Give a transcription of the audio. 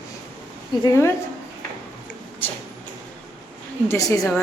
This is our.